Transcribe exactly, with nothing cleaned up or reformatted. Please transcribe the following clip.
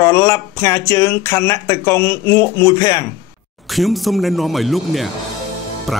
ឡាប់ផ្ងាជើងខណៈតកងងក់មួយភាំង។ ខ្ញុំសូមណែនាំឲ្យលោកអ្នក។